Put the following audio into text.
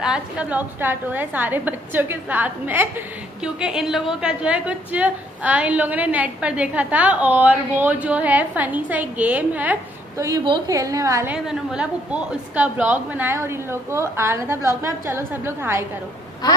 आज का blog start हो रहा है सारे बच्चों के साथ में, क्योंकि इन लोगों का जो है कुछ इन लोगों ने नेट पर देखा था और वो जो है फनी सा एक गेम है, तो ये वो खेलने वाले हैं। तो उन्होंने बोला वो उसका ब्लॉग बनाए और इन लोगों को आना था ब्लॉग में। अब चलो सब लोग हाय करो।